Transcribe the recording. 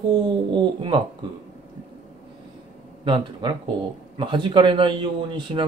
をうまく、なんていうのかな、こう、まあ、弾かれないようにしな